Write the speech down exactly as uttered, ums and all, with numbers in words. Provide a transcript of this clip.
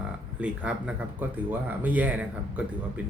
ลีกครับนะครับ ก็ถือว่าไม่แย่นะครับ ก็ถือว่าเป็น